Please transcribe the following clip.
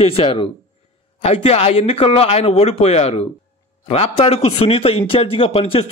చేశారు. అయితే ఆ ఎన్నికల్లో ఆయన ఓడిపోయారు. రాప్తాడుకు సునీత ఇన్ఛార్జిగా పనిచేస్తూ.